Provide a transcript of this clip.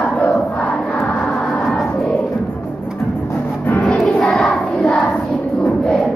Profanarte. Empieza la ciudad sin tu